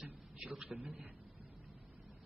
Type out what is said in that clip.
She looks familiar.